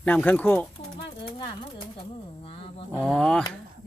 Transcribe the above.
น้ำเครื่องคู่ คู่มันเอิงงามมันเอิงกับมืองาบ่ อ๋อ